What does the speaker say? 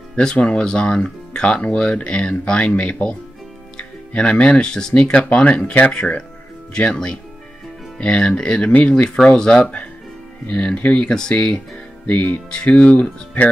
This one was on cottonwood and vine maple, and I managed to sneak up on it and capture it gently. And it immediately froze up, and here you can see the two